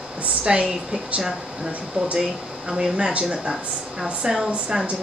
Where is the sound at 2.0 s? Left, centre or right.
Right; by 4.9 s centre.